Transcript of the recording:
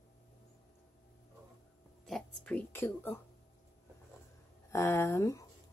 That's pretty cool.